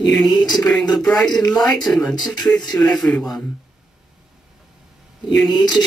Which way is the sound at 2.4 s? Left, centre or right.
Left.